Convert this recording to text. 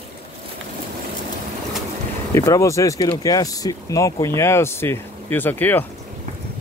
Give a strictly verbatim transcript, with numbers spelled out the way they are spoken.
E para vocês que não conhecem, não conhecem isso aqui, ó.